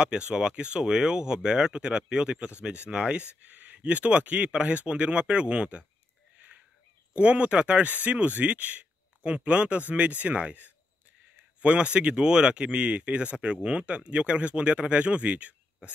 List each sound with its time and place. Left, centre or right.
0.0 s speech: right
3.3 s speech: right
7.2 s speech: right